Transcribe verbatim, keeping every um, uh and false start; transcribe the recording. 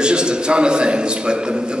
There's just a ton of things, but the, the